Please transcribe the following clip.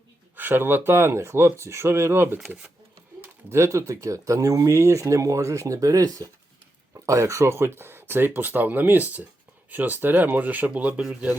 Шарлатани, хлопці, що ви робите? Де тут таке? Та не вмієш, не можеш, не берися. А якщо хоч цей постав на місце. Що старе, може, ще була би людина.